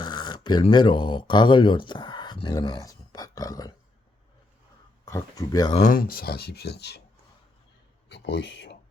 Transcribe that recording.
벨메로 각을 요 딱 매겨놨습니다. 각을. 각 주변 40cm. 보이시죠?